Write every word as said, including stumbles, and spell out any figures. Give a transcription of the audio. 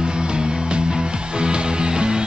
(no speech)